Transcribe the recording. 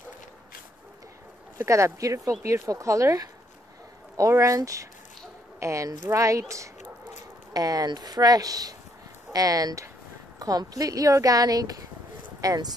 Look at that beautiful, beautiful color. Orange and bright and fresh and completely organic and